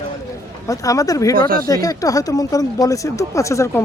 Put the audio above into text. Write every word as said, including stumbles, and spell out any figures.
হয়তো আমাদের ভিডিওটা দেখে একটা হয়তো মনে করেন বলেছে দু পাঁচ হাজার কম।